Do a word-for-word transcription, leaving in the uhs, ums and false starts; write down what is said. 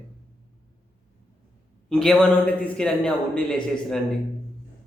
ఇంకేమైనా ఉంటే తీసుకెళ్ళి అన్నీ ఆ ఉండీలు వేసేసి రండి.